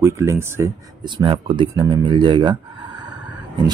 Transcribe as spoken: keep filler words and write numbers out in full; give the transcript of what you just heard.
Quick link से इसमें आपको दिखने में मिल जाएगा।